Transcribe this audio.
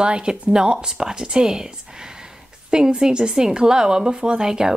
Like it's not, but it is. Things need to sink lower before they go